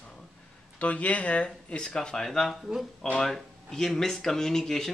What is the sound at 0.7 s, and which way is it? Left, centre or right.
Speech, left.